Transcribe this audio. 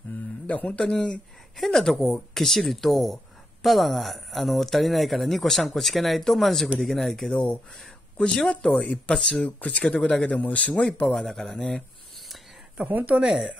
うん。だから本当に変なとこケチると、パワーが足りないから2個3個つけないと満足できないけど、こうじわっと一発くっつけとくだけでもすごいパワーだからね。本当ね、